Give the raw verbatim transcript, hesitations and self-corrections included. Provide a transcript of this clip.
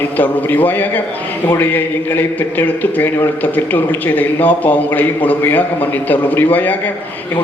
அருள் புரிவாயாக. எங்களுடைய எங்களை பெற்றெடுத்து பேணி வளர்த்த பெற்றோர்கள் செய்த எல்லா பாவங்களையும் முழுமையாக மன்னித்து அருள் புரிவாயாக.